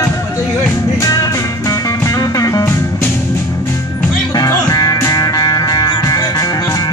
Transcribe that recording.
But they hurt me.